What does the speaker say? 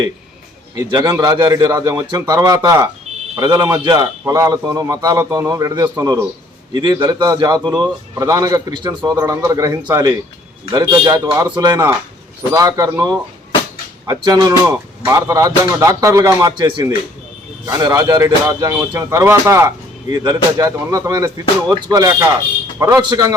ఈ జగన్ రాజారెడ్డి రాజ్యం వచ్చిన తర్వాత ప్రజల మధ్య కులాలతోనూ మతాలతోనూ విడదీస్తున్నారు. ఇది దళిత జాతులు, ప్రధానంగా క్రిస్టియన్ సోదరులందరూ గ్రహించాలి. దళిత జాతి వారసులైన సుధాకర్ను, అచ్చెన్నను భారత రాజ్యాంగం డాక్టర్లుగా మార్చేసింది. కానీ రాజారెడ్డి రాజ్యాంగం వచ్చిన తర్వాత ఈ దళిత జాతి ఉన్నతమైన స్థితిని ఓర్చుకోలేక పరోక్షంగా.